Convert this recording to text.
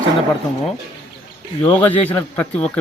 చెందబడతామో యోగా చేసిన ప్రతి ఒక్క.